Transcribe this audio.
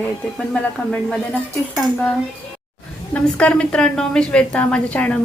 ते पण मला कमेंटमध्ये नक्कीच सांगा. नमस्कार मित्रांनो, मी श्वेता. माझ्या चॅनल.